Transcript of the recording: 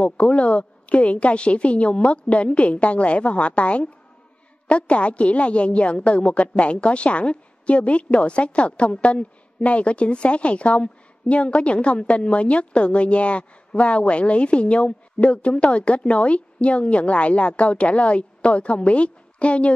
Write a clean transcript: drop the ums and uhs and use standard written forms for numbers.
Một cú lừa, chuyện ca sĩ Phi Nhung mất đến chuyện tang lễ và hỏa táng. Tất cả chỉ là dàn dựng từ một kịch bản có sẵn, chưa biết độ xác thực thông tin này có chính xác hay không, nhưng có những thông tin mới nhất từ người nhà và quản lý Phi Nhung được chúng tôi kết nối, nhưng nhận lại là câu trả lời tôi không biết. Theo như.